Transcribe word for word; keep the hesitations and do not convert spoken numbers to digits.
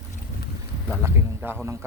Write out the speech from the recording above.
Lalaki ng dahon ng